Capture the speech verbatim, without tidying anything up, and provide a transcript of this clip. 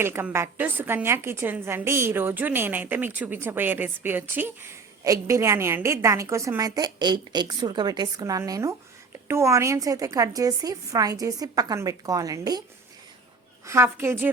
Welcome back to Sukanya Kitchens అండి. ఈరోజు నేనైతే మీకు చూపించబోయే రెసిపీ వచ్చి ఎగ్ బిర్యానీ అండి. దానికోసం అయితే ఎయిట్ ఎగ్స్ ఉడకబెట్టేసుకున్నాను నేను. టూ ఆనియన్స్ అయితే కట్ చేసి ఫ్రై చేసి పక్కన పెట్టుకోవాలండి. Half KG.